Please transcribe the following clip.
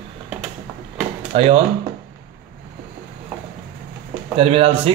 Ayon. Terminal 6.